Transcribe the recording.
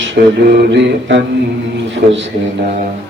شرور أنفسنا.